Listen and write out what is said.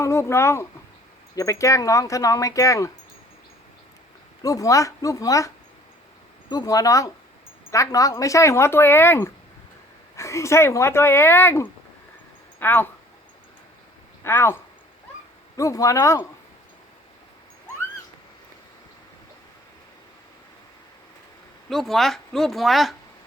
ลูบน้อง อย่าไปแกล้งน้อง ถ้าน้องไม่แกล้ง ลูบหัว ลูบหัว ลูบหัวน้อง รักน้อง ไม่ใช่หัวตัวเอง ไม่ใช่หัวตัวเอง เอา เอา ลูบหัวน้อง ลูบหัว ลูบหัว